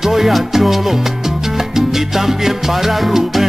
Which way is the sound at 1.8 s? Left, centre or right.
Centre.